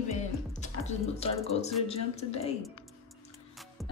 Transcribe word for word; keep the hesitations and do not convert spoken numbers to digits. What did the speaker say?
Even I just started to go to the gym today.